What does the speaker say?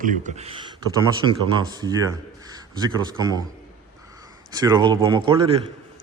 Плівка. Тобто машинка в нас є в зікровському сіро-голубому кольорі.